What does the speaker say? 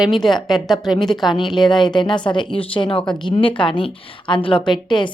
పెద్ద ప్రమిది కానీ లేదా ఏదైనా సరే యూజ్ చేయని ఒక గిన్నె కానీ అందులో పెట్టేసి.